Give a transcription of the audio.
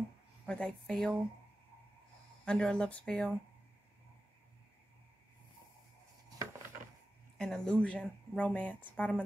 Or they fell under a love spell. An illusion, romance, bottom of